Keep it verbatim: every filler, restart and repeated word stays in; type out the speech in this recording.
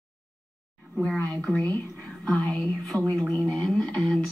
Where I agree, I fully lean in and